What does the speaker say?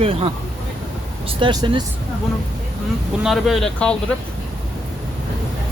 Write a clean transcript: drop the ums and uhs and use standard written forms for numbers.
Ha. İsterseniz bunları böyle kaldırıp.